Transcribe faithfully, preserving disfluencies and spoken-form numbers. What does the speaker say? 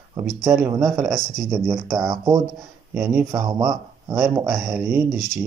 وبالتالي هنا فالأساتذة ديال التعاقد يعني فهما غير مؤهلين لاجتياز.